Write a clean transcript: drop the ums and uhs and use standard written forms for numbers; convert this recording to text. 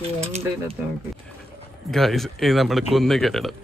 Guys, ഇത് നമ്മുടെ കുന്ന് കയറണം.